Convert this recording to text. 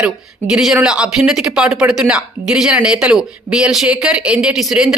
గిరిజనుల అభ్యున్నతికి పాటుపడుతున్న గిరిజన నేతలు బిఎల్ శేఖర్, ఎందేటి సురేంద్ర.